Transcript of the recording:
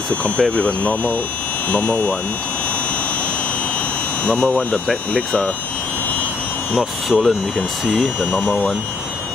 To compare with a normal one. Normal one, the back legs are not swollen. You can see the normal one.